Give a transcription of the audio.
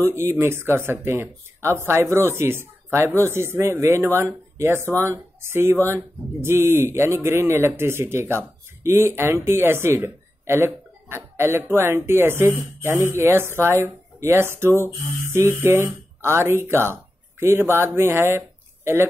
E mix कर सकते हैं। अब फाइब्रोसिस में vein 1 S1 C1 GE यानी ग्रीन इलेक्ट्रिसिटी का। E anti acid, electro anti acid यानी कि S5 S2 C10 RE का। फिर बाद में है।